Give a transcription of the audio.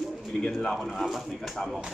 Binigyan nila ako ng apat, may kasama.